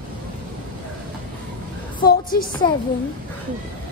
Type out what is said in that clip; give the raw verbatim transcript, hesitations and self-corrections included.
Forty-seven.